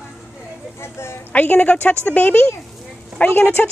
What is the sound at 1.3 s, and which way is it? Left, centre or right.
A woman's voice, left.